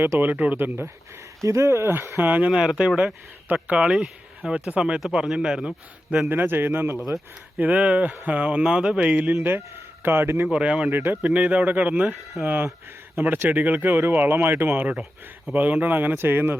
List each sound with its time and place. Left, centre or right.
0.2 s speech: right
1.4 s speech: right
1.9 s speech: right
2.2 s speech: right
2.5 s speech: centre
6.2 s speech: right
7.6 s speech: right
9.3 s speech: right
10.5 s speech: centre
10.9 s speech: right
11.3 s speech: right
12.5 s speech: right